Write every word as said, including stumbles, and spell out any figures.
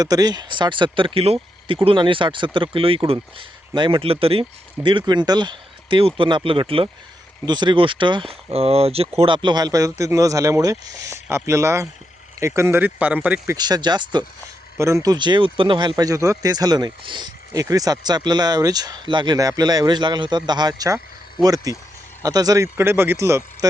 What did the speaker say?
तरी साठ सत्तर किलो तिकडून आणि साठ सत्तर किलो इकडून, नाही म्हटलं तरी दीड क्विंटल ते उत्पन्न आपलं घटलं. दुसरी गोष्ट, जे खोड आपलं व्हायला पाहिजे होतं ते न झाल्यामुळे आपल्याला एकंदरीत पारंपरिकपेक्षा जास्त, परंतु जे उत्पन्न व्हायला पाहिजे होतं ते झालं नाही. एकरी सातचा आपल्याला ॲव्हरेज लागलेला आहे. आपल्याला ॲव्हरेज लागला होता दहाच्या वरती. आता जर इकडे बघितलं तर.